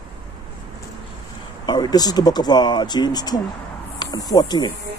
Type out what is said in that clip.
All right, this is the book of James 2 and 14.